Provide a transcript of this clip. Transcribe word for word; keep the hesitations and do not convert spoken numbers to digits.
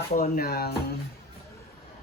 Ako ng.